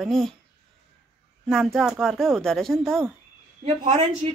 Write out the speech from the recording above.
पनि नाम चाहिँ अर्को अर्कै हुँदो रहेछ नि त हौ। यो फरेन।